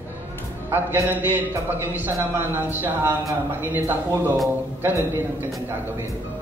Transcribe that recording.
At ganoon din, kapag yung isa naman ang siya ang mainit ang ulo, ganoon din ang kanyang gagawin.